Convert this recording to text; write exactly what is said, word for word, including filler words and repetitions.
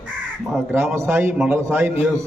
మా గ్రామ స్థాయి, మండల స్థాయి, నియోజక.